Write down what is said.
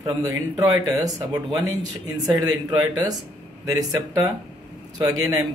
From the introitus, about 1 inch inside the introitus, there is septa. So again I am